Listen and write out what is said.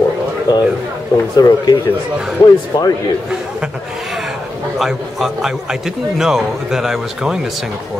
On several occasions. What inspired you? I didn't know that I was going to Singapore.